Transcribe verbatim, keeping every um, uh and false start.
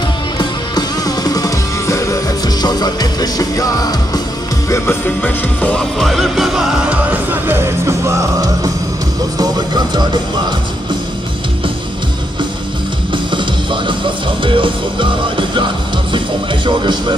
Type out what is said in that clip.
Dieselbe Hetze schon seit etlichen Jahren. Wir müssen den Menschen vor Freiwild bewahren, aber es hat nichts gebracht, uns nur bekannter gemacht. Verdammt, was haben wir uns so dabei gedacht? Haben sie vom Echo geschmissen.